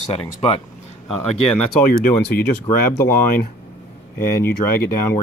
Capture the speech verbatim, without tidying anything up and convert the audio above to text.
Settings. But uh, again, that's all you're doing. So you just grab the line and you drag it down where